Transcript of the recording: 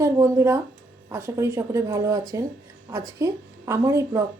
বন্ধুরা, আশা করি সকলে ভালো আছেন। আজকে আমার এই ব্লগ।